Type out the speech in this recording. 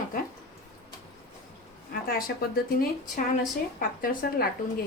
नका. आता अशा पद्धतीने छान असे पातळसर लाटून घ्यायचे.